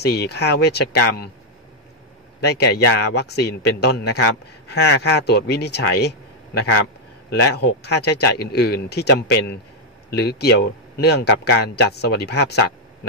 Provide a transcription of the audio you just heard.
4 ค่าเวชกรรม ได้แก่ยาวัคซีนเป็นต้นนะครับ 5 ค่าตรวจวินิจฉัยนะครับ และ 6 ค่าใช้จ่ายอื่นๆ ที่จำเป็น หรือเกี่ยวเนื่องกับการจัดสวัสดิภาพสัตว์